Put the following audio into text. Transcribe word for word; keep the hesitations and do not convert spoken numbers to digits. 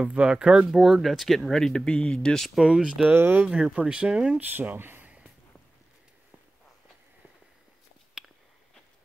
Of uh, cardboard that's getting ready to be disposed of here pretty soon. So.